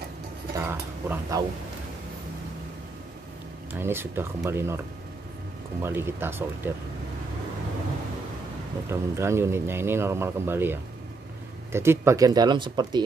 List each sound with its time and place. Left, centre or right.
0.6 s speech: centre
3.8 s a man's voice: centre
8.8 s a man's voice: centre